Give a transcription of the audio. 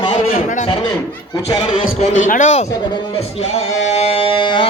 Surname ఉచ్చారణ చేసుకోండి. సకుటుంబస్య.